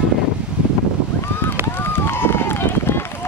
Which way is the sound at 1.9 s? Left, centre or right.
Left.